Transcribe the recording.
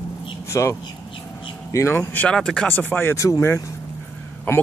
So, you know, shout out to Casafire too, man. I'm gonna